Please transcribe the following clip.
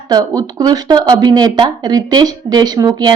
उत्कृष्ट अभिनेता रितेश देशमुख.